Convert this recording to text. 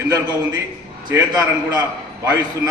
ఎందరికో ఉంది, చేరుతారని కూడా భావిస్తున్నా.